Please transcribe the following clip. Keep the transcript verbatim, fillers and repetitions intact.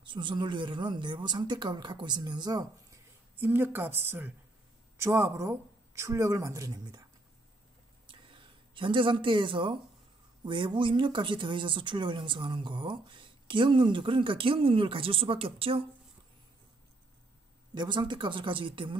순서 논리 회로는 내부 상태값을 갖고 있으면서 입력값을 조합으로 출력을 만들어냅니다. 현재 상태에서 외부 입력값이 더해져서 출력을 형성하는 거, 기억 능력, 그러니까 기억 능력을 가질 수밖에 없죠. 내부 상태값을 가지기 때문에.